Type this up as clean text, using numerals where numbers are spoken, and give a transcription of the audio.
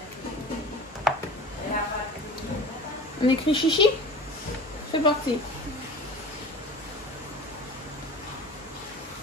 On écrit chichi? C'est parti.